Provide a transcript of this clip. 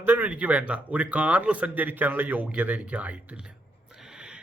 എനിക്ക് വേണ്ട, ഒരു കാറിൽ സഞ്ചരിക്കാനുള്ള യോഗ്യത എനിക്ക് ആയിട്ടില്ല.